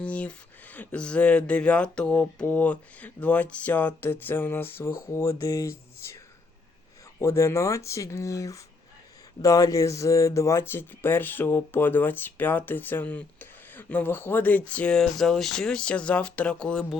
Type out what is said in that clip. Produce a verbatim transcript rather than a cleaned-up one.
Днів. З дев'ятого по двадцяте це у нас виходить одинадцять днів. Далі з двадцять першого по двадцять п'яте це, ну, виходить, е, залишився завтра, коли буде.